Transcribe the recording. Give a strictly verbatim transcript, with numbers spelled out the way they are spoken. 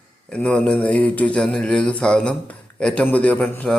എന്ന് പറയുന്ന യൂട്യൂബ് ചാനലിലേക്ക് സ്വാഗതം. ഏറ്റവും പുതിയ പെൻഷൻ.